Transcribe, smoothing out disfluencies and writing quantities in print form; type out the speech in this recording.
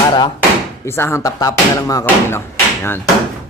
Para isahang taptapan na lang mga kawaling, no? Yan.